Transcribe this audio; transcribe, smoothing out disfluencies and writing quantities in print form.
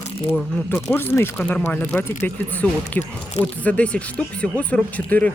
О, ну також знижка нормальна, 25%. От за 10 штук всього 44.